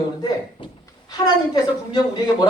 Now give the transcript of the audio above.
배우는데 하나님께서 분명 우리에게 뭐라고